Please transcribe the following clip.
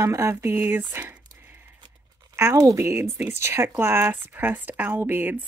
Of these owl beads, these Czech glass pressed owl beads.